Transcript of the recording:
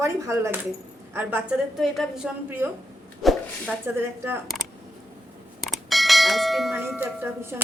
সবারই ভালো লাগবে। আর বাচ্চাদের তো এটা ভীষণ প্রিয়। বাচ্চাদের একটা আইসক্রিম মানেই তো একটা ভীষণ।